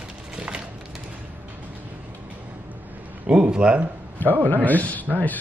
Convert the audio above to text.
Ooh, Vlad. Oh, nice. Nice.